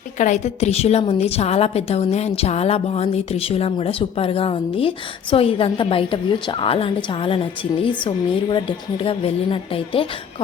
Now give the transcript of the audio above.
ఇక్కడైతే త్రిశూలం ఉంది, చాలా పెద్దగా ఉంది అండ్ చాలా బాగుంది. త్రిశూలం కూడా సూపర్గా ఉంది. సో ఇదంతా బయట వ్యూ చాలా అంటే చాలా నచ్చింది. సో మీరు కూడా డెఫినెట్గా వెళ్ళినట్టయితే.